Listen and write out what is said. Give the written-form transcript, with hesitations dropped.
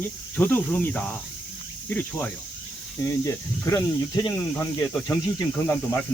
저도 그럽니다. 이리 좋아요. 예, 이제 그런 육체적인 관계 또 정신적인 건강도 말씀.